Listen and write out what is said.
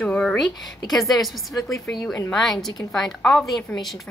Because they're specifically for you in mind. You can find all of the information for